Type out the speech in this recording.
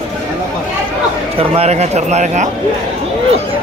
ചെറുനാരങ്ങ, ചെറുനാരങ്ങ.